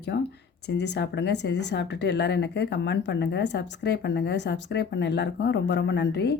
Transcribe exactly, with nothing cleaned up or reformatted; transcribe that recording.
செஞ்சு சாப்பிடுங்க. செஞ்சு சாப்பிட்டுட்டு எல்லோரும் எனக்கு கமெண்ட் பண்ணுங்கள், சப்ஸ்கிரைப் பண்ணுங்கள். சப்ஸ்கிரைப் பண்ண எல்லாருக்கும் ரொம்ப ரொம்ப நன்றி.